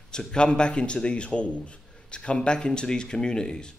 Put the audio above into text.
To come back into these halls, to come back into these communities.